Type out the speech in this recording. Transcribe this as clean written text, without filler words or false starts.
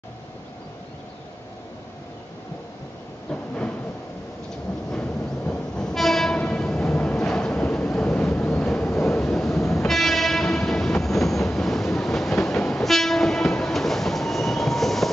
(no speech)